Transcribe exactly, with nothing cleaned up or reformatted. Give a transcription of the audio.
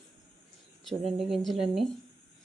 చూడండి గింజలన్నీ.